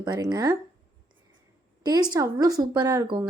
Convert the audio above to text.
பாருங்கள், டேஸ்ட் அவ்வளோ சூப்பராக இருக்குங்க.